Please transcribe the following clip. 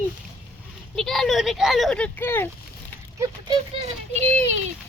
निकालो निकालो ढक्कन।